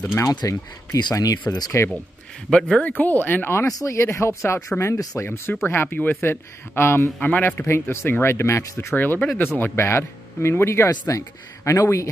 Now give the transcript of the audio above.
The mounting piece I need for this cable. But very cool, and honestly, it helps out tremendously. I'm super happy with it. I might have to paint this thing red to match the trailer, but it doesn't look bad. I mean, what do you guys think? I know we